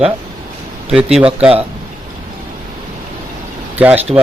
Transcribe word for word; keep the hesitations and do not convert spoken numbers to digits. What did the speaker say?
ప్రతి ఒక్క క్యాస్ట్.